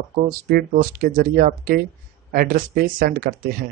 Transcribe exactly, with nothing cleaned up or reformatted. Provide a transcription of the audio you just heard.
आपको speed post के जरिए आपके एड्रेस पे सेंड करते हैं।